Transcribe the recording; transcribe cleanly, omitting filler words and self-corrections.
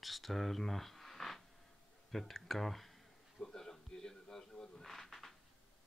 Cysterna PTK. Powtarzam, wieziemy ważny ładunek.